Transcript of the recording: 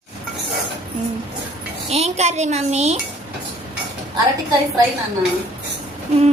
ఏం curry mummy? అరటికాయ fry నాన్న.